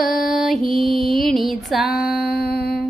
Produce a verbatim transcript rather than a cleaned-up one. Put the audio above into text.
बहिणीचा.